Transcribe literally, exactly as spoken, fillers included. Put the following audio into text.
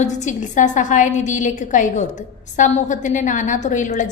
ചികിത്സാ സഹായ നിധിയിലേക്ക് കൈകോർത്ത് സമൂഹത്തിന്റെ നാനാതുറയിലുള്ള.